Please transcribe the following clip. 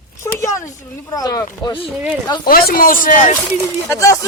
Що я не зробив? Неправда. Так, ось. Ось ми вже. Это.